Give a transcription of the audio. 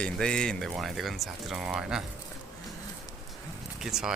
हिँड्दै हिँड्दै बनाइदिएको नि साथीहरू म होइन। के छ?